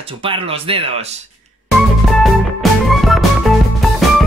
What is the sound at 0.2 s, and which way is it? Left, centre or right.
Speech, centre.